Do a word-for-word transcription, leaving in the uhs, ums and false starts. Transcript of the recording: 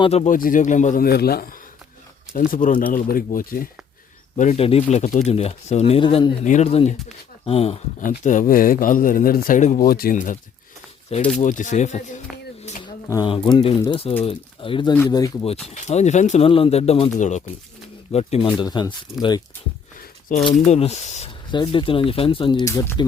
ಮಾತ್ರ ಪೋಚಿ ಜೋಕ್ಲೆ ಎಂಬತ್ತೊಂದು ಇರಲ್ಲ. ಫೆನ್ಸ್ ಪೂರ ಉಂಟು, ಅಂಡಲ ಬರಿಕ್ ಪೋಚಿ. ಬರಿಟ ಡೀಪ್ ಲೆಕ್ಕ ತೋಜುಂಡು. ಸೊ ನೀರುದೊಂದು ನೀರುದೊಂಜಿ ಹಾಂ ಅಂತ ಅವೇ ಕಾಲದ ನೆಡ್ದು ಸೈಡಿಗೆ ಪೋಚಿ ಇಂದ ಸೈಡಿಗೆ ಪೋಚಿ ಸೇಫ್. ಹಾಂ, ಗುಂಡಿ ಉಂಡು. ಸೊ ಹಿಡ್ದೊಂಜಿ ಬರಿಕ್ ಪೋಚಿ. ಅವೊಂಜಿ ಫೆನ್ಸ್ ಮಲ್ಲ ಒಂದು ಎಡ್ಡ ಮಂತದೋಡು ಅಕುಲು ಗಟ್ಟಿ ಮಂತದ ಫೆನ್ಸ್ ಬರಿಕ್. ಸೊ ಒಂದು ಸೈಡ್ ಇತ್ತಿನ ಒಂಜಿ ಫೆನ್ಸ್ ಒಂಜಿ ಗಟ್ಟಿ.